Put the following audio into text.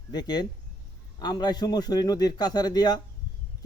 দেখেন আমরা সোমেশ্বরী নদীর কাছারে দিয়া।